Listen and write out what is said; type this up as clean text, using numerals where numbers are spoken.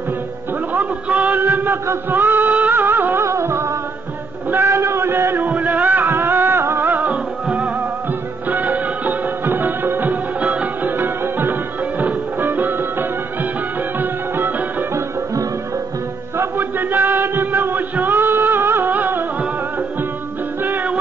بالغم كل مقصود مالو للولاعة. صبوتنا موجود.